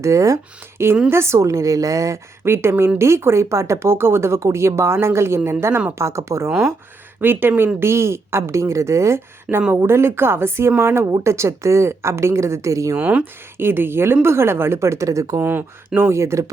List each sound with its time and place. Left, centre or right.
0.0 s a woman's voice: right
0.8 s a woman's voice: right
2.4 s a woman's voice: right
7.2 s speech: right
9.5 s speech: centre
9.8 s speech: right
11.0 s speech: right
13.0 s speech: right
13.6 s speech: right
16.0 s speech: right